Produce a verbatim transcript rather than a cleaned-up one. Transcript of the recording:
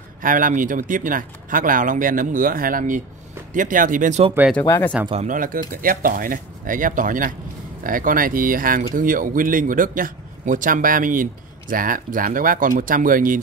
hai mươi lăm nghìn cho một tiếp như này. Hắc Lào Long Ben nấm ngứa hai mươi lăm nghìn. Tiếp theo thì bên shop về cho các bác cái sản phẩm đó là cái, cái ép tỏi này. Đấy, ép tỏi như này. Đấy, con này thì hàng của thương hiệu Winling của Đức nhá, một trăm ba mươi nghìn, giá giảm cho các bác còn một trăm mười nghìn.